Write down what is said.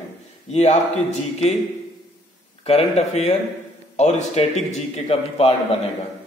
ये आपके GK, current affair और स्टैटिक जीके का भी पार्ट बनेगा।